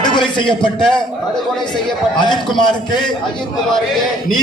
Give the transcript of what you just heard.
படுகொலை செய்யப்பட்ட அஜித்குமாருக்கு.